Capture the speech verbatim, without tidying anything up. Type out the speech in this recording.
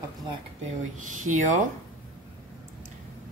A blackberry here.